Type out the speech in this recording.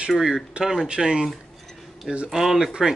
Sure your timing chain is on the crank.